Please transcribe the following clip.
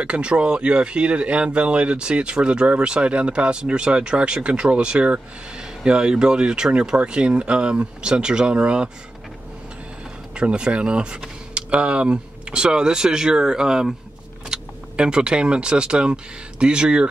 Control, you have heated and ventilated seats for the driver's side and the passenger side. Traction control is here. Your ability to turn your parking sensors on or off. Turn the fan off. So this is your infotainment system. These are your